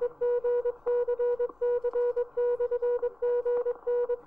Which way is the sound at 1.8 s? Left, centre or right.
Centre.